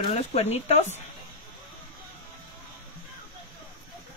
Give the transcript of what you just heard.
Los cuernitos.